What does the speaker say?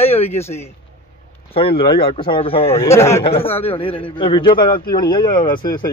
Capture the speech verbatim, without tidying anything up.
होई गई सही। सानी लड़ाई हर कुसै ना कुसै नाल होनी है। सारी होनी रहनी। ये वीडियो तक की होनी है या वैसे सही?